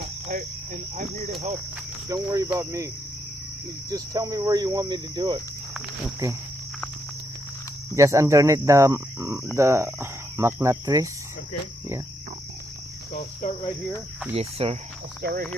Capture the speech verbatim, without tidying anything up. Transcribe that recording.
I and I'm here to help. Don't worry about me. You just tell me where you want me to do it. Okay. Just underneath the the macna trees. Okay. Yeah. So I'll start right here. Yes, sir. I'll start right here.